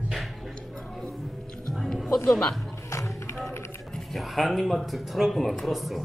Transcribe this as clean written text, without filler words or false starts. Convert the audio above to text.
포도 맛. 야, 한인마트 털었구나, 털었어.